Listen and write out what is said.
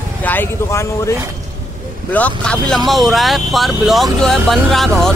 चाय की दुकान हो रही। ब्लॉग काफ़ी लंबा हो रहा है पर ब्लॉग जो है बन रहा है बहुत।